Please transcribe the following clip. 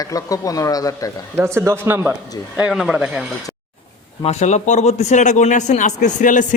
1,15,000 টাকা। এটা হচ্ছে 10 নাম্বার। জি। 11 নাম্বারটা দেখাই আমরা। মাশাআল্লাহ, পরবর্তী সিরিয়ালটা করে নিয়ে আসছেন আজকে সিরিয়ালের।